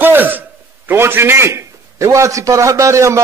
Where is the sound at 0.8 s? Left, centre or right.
Right.